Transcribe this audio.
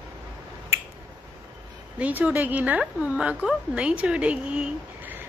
नहीं छोड़ेगी ना मम्मा को, नहीं छोड़ेगी।